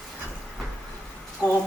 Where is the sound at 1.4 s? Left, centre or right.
Right.